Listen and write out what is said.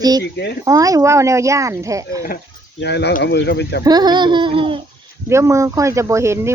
จิก โอ้ย เว้าแนวย่านแท้ ยายลองเอามือเข้าไปจับ เดี๋ยวมือค่อยจะบ่เห็นนี่